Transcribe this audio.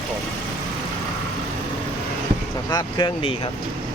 ผม สภาพเครื่องดีครับ